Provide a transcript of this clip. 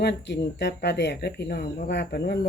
นวลกินแต่ปลาแดกเด้อพี่น้องเพราะว่าปลานวล